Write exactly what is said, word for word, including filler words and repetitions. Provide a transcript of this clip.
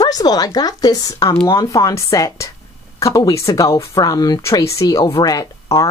First of all, I got this um, Lawn Fawn set a couple weeks ago from Tracy over at R.